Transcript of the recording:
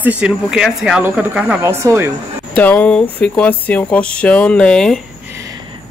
Assistindo, porque assim, a louca do carnaval sou eu. Então, ficou assim o colchão, né?